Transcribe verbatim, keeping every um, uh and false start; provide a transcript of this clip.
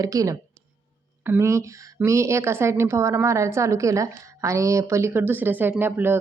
केलं. मी मी एका साईडने फवारा मारायला चालू केला आणि पलीकडे दुसऱ्या साईडने आपलं.